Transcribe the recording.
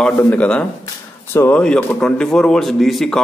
ఉంది కదా, సో ఈ యొక్క 24 volts DC.